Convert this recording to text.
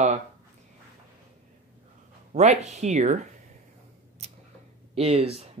Right here is